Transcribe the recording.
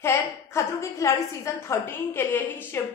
खैर, खतरों के खिलाड़ी सीजन 13 के लिए ही शिव।